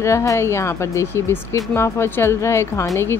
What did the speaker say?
रहा है। यहाँ पर देखिए बिस्किट माफा चल रहा है, खाने की।